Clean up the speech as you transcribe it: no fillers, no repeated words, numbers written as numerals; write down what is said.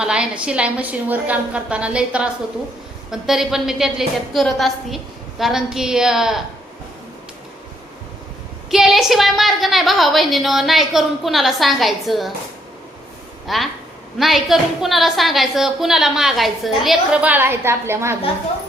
मला आहे ना शिलाई मशीनवर काम करताना लय त्रास होतो, पण तरी पण मी त्यातले त्यात करत असती, कारण की केल्याशिवाय मार्ग नाही भावा बहिणीनं. नाही करून कुणाला सांगायचं, आ नाही करून कुणाला सांगायचं, कुणाला मागायचं? लेकरं बाळ आहेत आपल्या मागं.